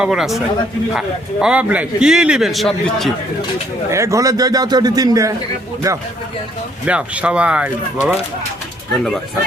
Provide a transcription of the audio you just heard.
খবর আছে, হ্যাঁ, অভাব নাই, কি নেবেন সব দিচ্ছি। এক ঘরে দিয়ে দাও তো, তিনটে দাও দাও সবাই। বাবা ধন্যবাদ।